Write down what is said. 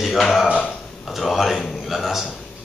Llegar a trabajar en la NASA.